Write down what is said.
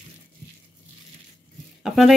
আপনারা।